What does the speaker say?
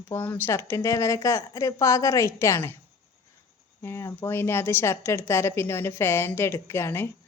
അപ്പം ഷർട്ടിന്റെ വിലയൊക്കെ ഒരു പാക റേറ്റാണ്. അപ്പോൾ ഇനി അത് ഷർട്ട് എടുത്താൽ പിന്നെ ഓന് ഫാന്റ് എടുക്കുകയാണ്.